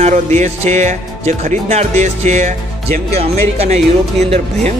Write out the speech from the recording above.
દેશ છે, જે ખરીદનાર દેશ છે, જેમ કે અમેરિકા અને યુરોપની અંદર ભયંકર.